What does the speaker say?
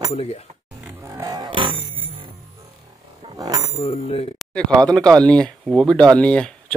खुल गया। खाद निकालनी है, वो भी डालनी है।